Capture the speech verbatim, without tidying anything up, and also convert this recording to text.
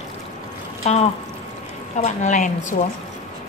To, các bạn lèn xuống.